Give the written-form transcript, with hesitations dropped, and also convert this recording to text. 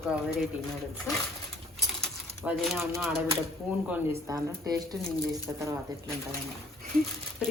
ఒక variety noodles. వదిన ఉన్న ఆడబిడ్డ పూనుకొని చేస్తాను. టేస్ట్ నేను చేస్తా తర్వాత ఎట్లుంటుందని.